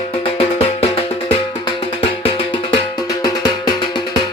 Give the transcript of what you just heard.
(no speech)